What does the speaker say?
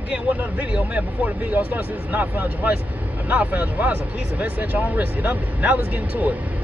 Again, one another video, man. Before the video starts, this is not financial advice. I'm not financial advisor. Please invest at your own risk. You know? Now let's get into it.